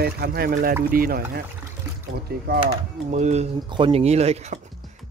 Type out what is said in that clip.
ทำให้มันแลดูดีหน่อยฮะ ปกติก็มือคนอย่างนี้เลยครับ